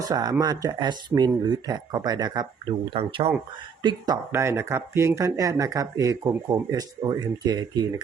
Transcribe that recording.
สามารถจะแอดมินหรือแท็กเข้าไปนะครับ ดูทางช่อง TikTok ได้นะครับ เพียงท่านแอดนะครับ A คมคม SOMJT นะ